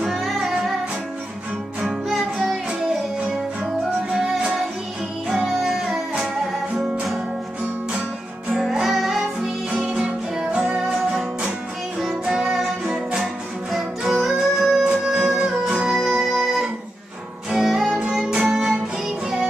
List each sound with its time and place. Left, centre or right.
0.0 s music: centre
1.9 s music: centre
5.5 s music: centre
8.5 s music: centre
9.7 s music: centre
12.0 s music: centre
13.7 s music: centre
15.9 s music: centre